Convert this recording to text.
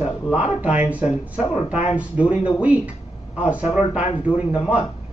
A lot of times and several times during the week or several times during the month.